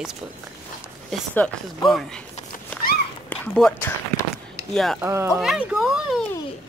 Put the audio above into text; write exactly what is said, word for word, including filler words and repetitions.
Facebook. It sucks. It's boring. But yeah. Um, Oh my god.